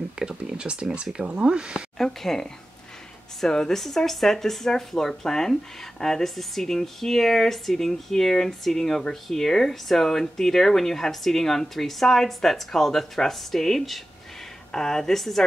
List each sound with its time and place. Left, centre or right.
0.2 s a sound: centre
1.1 s speech: centre
2.0 s speech: centre